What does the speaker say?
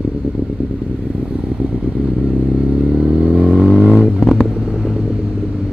(no speech)